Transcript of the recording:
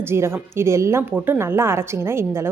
ஜீரகம் இது எல்லாம் போட்டு நல்லா அரைச்சிங்கன்னா இந்த அளவுக்கு.